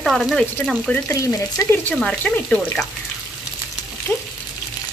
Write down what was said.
തുറന്ന് വെച്ചിട്ട് നമുക്കൊരു 3 മിനിറ്റ്സ് തിരിച്ചും മറിച്ചും ഇട്ട് കൊടുക്കാം. ഓക്കെ.